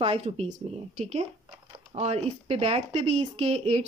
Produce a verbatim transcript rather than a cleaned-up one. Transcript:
Five rupees में है, ठीक है। और इस पे बैक पे भी इसके एट।